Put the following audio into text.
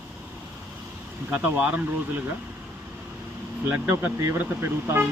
గత వారం రోజులుగా ఫ్లడ్ ఒక తీవ్రత పెరుగుతూ ఉన్న.